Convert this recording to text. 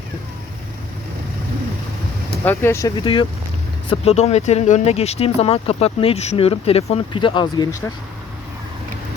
Arkadaşlar, videoyu Splodon Veter'in önüne geçtiğim zaman kapatmayı düşünüyorum. Telefonun pili az gençler.